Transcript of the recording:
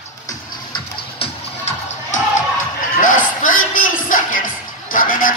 Last 30 seconds.